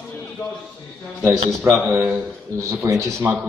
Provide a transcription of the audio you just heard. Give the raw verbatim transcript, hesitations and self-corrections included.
Zdaję sobie sprawę, że pojęcie smaku.